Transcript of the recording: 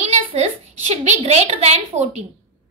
Minus is should be greater than 14.